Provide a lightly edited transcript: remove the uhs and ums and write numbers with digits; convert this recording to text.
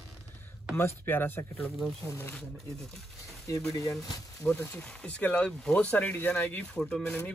मस्त प्यारा सा कैटलॉग, एकदम शानदार डिजाइन है। ये देखो ये भी डिजाइन बहुत अच्छी। इसके अलावा बहुत सारी डिजाइन आएगी, फोटो मैंने नहीं।